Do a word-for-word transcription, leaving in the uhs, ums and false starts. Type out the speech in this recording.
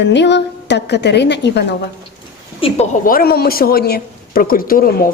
Данило та Катерина Іванова. І поговоримо ми сьогодні про культуру мови.